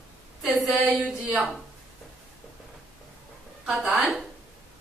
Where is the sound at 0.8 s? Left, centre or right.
Right.